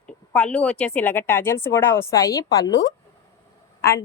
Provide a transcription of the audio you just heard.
పళ్ళు వచ్చేసి ఇలాగ టజల్స్ కూడా వస్తాయి పళ్ళు. అండ్.